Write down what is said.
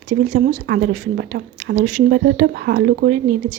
Table চামচ আদা রসুন বাটা। আদা রসুন বাটাটা ভালো করে নেড়ে।